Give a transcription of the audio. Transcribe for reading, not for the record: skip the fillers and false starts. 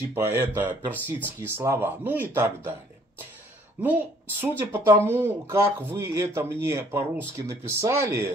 Типа это персидские слова, ну и так далее. Ну, судя по тому, как вы это мне по-русски написали,